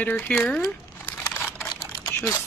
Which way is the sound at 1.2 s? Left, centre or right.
Left.